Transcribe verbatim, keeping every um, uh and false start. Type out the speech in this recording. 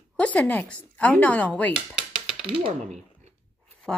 Who's the next? Oh, You. no, no, wait. You are, mommy.